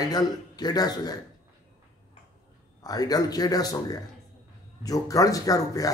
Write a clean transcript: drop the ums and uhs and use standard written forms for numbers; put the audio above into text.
Idol के dash हो जाएगा, आइडल के डैश हो गया। जो कर्ज का रुपया।